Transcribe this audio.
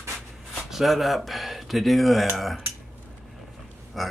Set up to do our